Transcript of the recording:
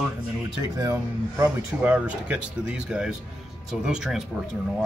And then it would take them probably 2 hours to catch to these guys. So those transports are in a lot.